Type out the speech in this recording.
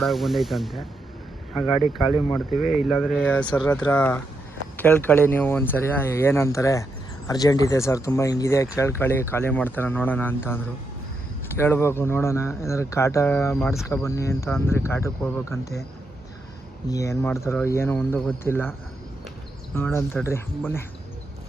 ಬಂದೈತಂತೆ. ಆ ಗಾಡಿ ಖಾಲಿ ಮಾಡ್ತೀವಿ, ಇಲ್ಲಾಂದರೆ ಸರ್ ಹತ್ರ ಕೇಳ್ಕೊಳ್ಳಿ ನೀವು ಒಂದು ಸರಿ, ಏನಂತಾರೆ. ಅರ್ಜೆಂಟ್ ಇದೆ ಸರ್, ತುಂಬ ಹಿಂಗಿದೆ, ಕೇಳ್ಕೊಳ್ಳಿ, ಖಾಲಿ ಮಾಡ್ತಾರೆ ನೋಡೋಣ ಅಂತ ಅಂದರು. ಕೇಳಬೇಕು, ನೋಡೋಣ. ಏನಾದ್ರು ಕಾಟ ಮಾಡಿಸ್ಕೊ ಬನ್ನಿ ಅಂತ ಅಂದರೆ ಕಾಟಕ್ಕೆ ಹೋಗ್ಬೇಕಂತೆ. ಏನು ಮಾಡ್ತಾರೋ ಏನೋ ಒಂದು ಗೊತ್ತಿಲ್ಲ. ನೋಡೋಣ ತಡ್ರಿ, ಬನ್ನಿ.